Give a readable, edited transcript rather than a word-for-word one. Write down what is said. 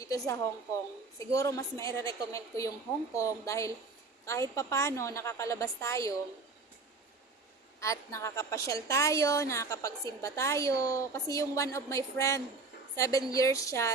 Dito sa Hong Kong. Siguro mas maire-recommend ko yung Hong Kong dahil kahit papano nakakalabas tayo at nakakapasyal tayo, nakakapagsimba tayo. Kasi yung one of my friend, 7 years siya.